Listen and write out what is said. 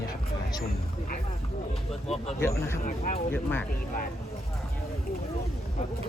ครับมาชม เยอะนะครับ เยอะมาก